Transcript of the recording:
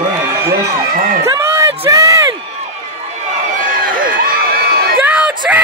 Come on, Trent! Go, Trent!